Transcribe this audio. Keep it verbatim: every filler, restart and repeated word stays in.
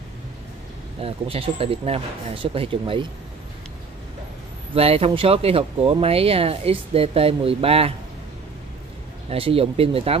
À, cũng sản xuất tại Việt Nam, à, xuất tại thị trường Mỹ. Về thông số kỹ thuật của máy ích đê tê mười ba, à, sử dụng pin mười tám.